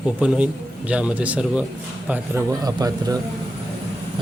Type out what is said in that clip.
Open होईल, ज्यामध्ये सर्व पात्र व अपात्र.